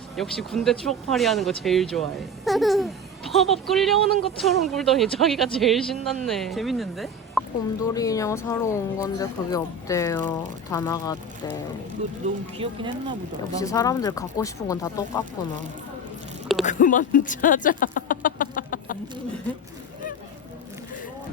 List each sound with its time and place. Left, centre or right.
0.2 s speech: centre
7.8 s speech: centre
12.5 s speech: centre
13.6 s speech: centre
16.6 s speech: left